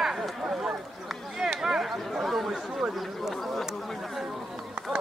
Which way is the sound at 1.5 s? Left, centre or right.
Centre.